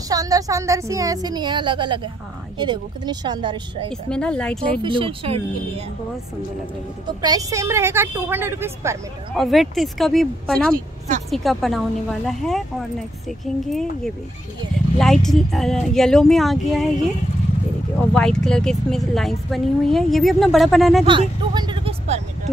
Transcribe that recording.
शानदार शानदार सी है, ऐसी नहीं है, अलग अलग है। हाँ, ये देखो कितनी शानदार स्ट्राइप है। इसमें ना light light blue shirt के लिए है। बहुत सुंदर लग रही है। तो प्राइस सेम रहेगा 200 रुपीज पर मीटर। और विड्थ इसका भी पना 60 का पना होने वाला है। और नेक्स्ट देखेंगे ये भी लाइट येलो में आ गया है ये देखिए, और वाइट कलर के इसमें लाइंस बनी हुई है। ये भी अपना बड़ा पना ना दीदी? 200 रुपीज पर मीटर।